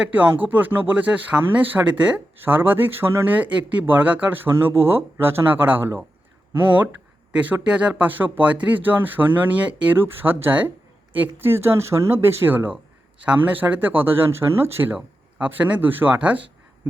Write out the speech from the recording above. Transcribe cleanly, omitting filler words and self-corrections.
একটি অঙ্ক প্রশ্ন বলেছে, সামনের সারিতে সর্বাধিক সৈন্য নিয়ে একটি বর্গাকার সৈন্যব্যূহ রচনা করা হলো। মোট 63,535 জন সৈন্য নিয়ে এরূপ সজ্জায় 31 জন সৈন্য বেশি হলো। সামনের সারিতে কতজন সৈন্য ছিল? Option A 228।